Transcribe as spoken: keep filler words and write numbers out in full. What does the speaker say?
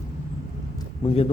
มึงจะ